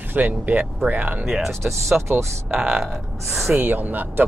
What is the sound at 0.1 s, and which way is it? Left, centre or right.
Speech, right.